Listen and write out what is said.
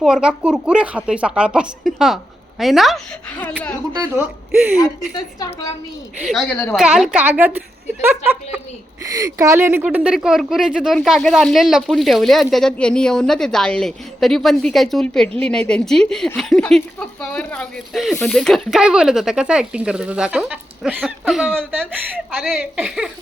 पोरगा कुरकुरे खातोय सकाळपासून, आहे ना? हे कुठे आहे तो? तिथंच टाकला मी. काय केलं रे? काल कागद तिथंच टाकलंय मी. काल यांनी कुठून तरी कुरकुरेचे दोन कागद आणले आणि लपून ठेवले आणि त्याच्यात यांनी येऊन ना ते जाळले, तरी पण ती काही चूल पेटली नाही त्यांची. आणि पप्पावर राग येत. म्हणजे काय बोलत होता, कसा ऍक्टिंग करत होता दाखव. पप्पा बोलतात, अरे.